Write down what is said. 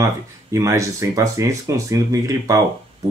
e mais de 100 pacientes com síndrome gripal.